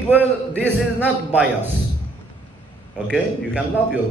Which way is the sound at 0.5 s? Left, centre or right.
Centre.